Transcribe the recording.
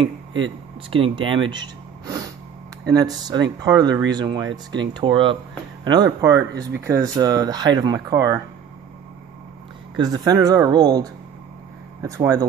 It's getting damaged, and that's, I think, part of the reason why it's getting tore up. Another part is because the height of my car, because the fenders are rolled. That's why the